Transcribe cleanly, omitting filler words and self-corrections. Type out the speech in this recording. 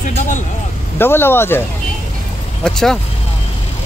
Double आवाज़ है। अच्छा।